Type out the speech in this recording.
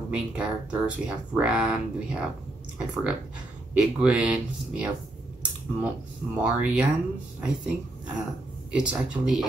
Main characters, we have Rand, we have, I forgot, Egwene, we have Moiraine, I think. It's actually